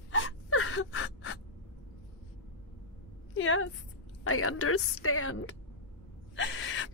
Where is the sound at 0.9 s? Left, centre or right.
Left.